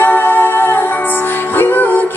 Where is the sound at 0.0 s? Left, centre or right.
Left.